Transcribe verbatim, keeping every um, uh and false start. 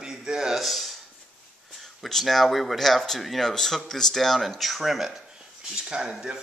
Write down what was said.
Be this, which now we would have to, you know, hook this down and trim it, which is kind of difficult.